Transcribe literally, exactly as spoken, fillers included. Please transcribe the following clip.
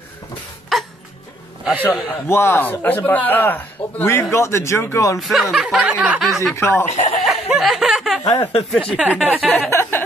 I saw, Wow. I said, ah. We've got the Joker on film biting a busy cock. I have a busy penis.